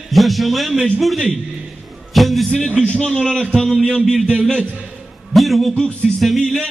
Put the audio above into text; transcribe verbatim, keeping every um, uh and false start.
Yaşamaya mecbur değil. Kendisini düşman olarak tanımlayan bir devlet, bir hukuk sistemiyle.